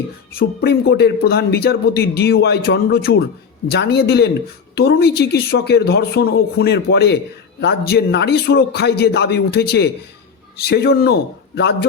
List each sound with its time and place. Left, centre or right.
0.3 s a man's voice: left